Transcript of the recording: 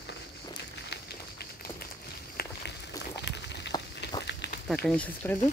Так, они сейчас пройдут.